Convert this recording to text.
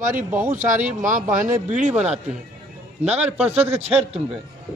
हमारी बहुत सारी माँ बहनें बीड़ी बनाती हैं नगर परिषद के क्षेत्र में।